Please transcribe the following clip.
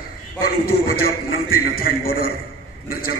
Bad uto ba jop nangtei na thaiñ border na.